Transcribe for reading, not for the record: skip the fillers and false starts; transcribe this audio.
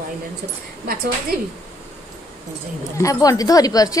ଆଇଲାଣି ସବୁ। ମାଛ ଭାଜିବି। ଆଉ ବଣ୍ଟି ଧରି ପାରୁଛି।